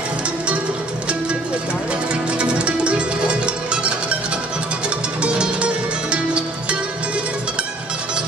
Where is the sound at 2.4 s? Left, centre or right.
Right.